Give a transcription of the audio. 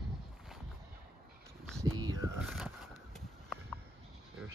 You can see there's